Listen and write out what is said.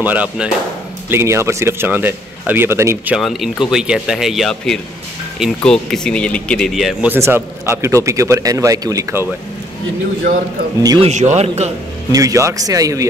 हमारा अपना है, लेकिन यहाँ पर सिर्फ चांद है। अब ये पता नहीं चांद इनको कोई कहता है या फिर इनको किसी ने ये लिख के दे दिया है। मोहसिन साहब, आपकी टोपी के ऊपर NY क्यों लिखा हुआ है? ये न्यूयॉर्क का। न्यूयॉर्क से आई हुई।